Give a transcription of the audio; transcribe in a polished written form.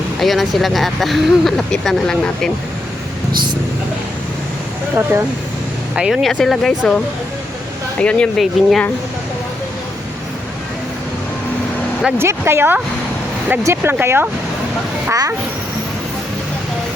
Ayun na sila nga ata. Lapitan na lang natin. Psst. Ito, ito. Ayun nga sila guys, oh. Ayun yung baby niya. Nag-jeep kayo? Nag-jeep lang kayo? Ha?